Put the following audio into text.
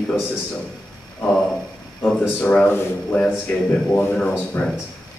Ecosystem of the surrounding landscape at Warm Mineral Springs.